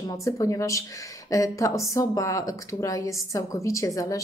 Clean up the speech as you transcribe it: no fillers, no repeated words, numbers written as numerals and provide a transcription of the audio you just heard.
Przemocy, ponieważ ta osoba, która jest całkowicie zależna